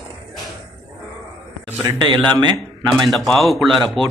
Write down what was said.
இந்த ப்ரெட்டை எல்லாமே நம்ம இந்த பாவுக்குள்ளார போட்டு.